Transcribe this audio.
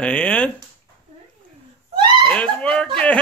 And it's working!